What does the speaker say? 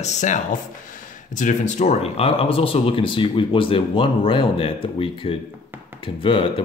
South, it's a different story. I was also looking to see, was there one railnet that we could convert that